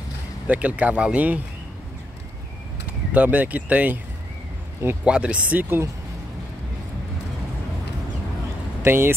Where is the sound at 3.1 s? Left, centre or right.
Right.